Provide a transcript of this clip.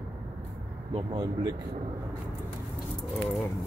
Nochmal ein Blick.